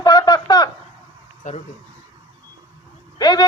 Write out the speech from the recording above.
पडत असतात. वेगवेगळ्या.